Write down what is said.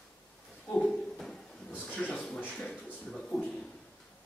Ogień. Z krzyża spływa światło, spływa ogień.